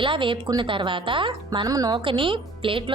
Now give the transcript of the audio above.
ఇలా వేపుకున్న తర్వాత మనం నూకని ప్లేట్లో